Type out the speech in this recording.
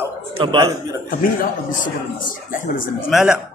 طب مين الأقرب للسوبر المصري؟ الأهلي ولا الزمالك؟ ما لا.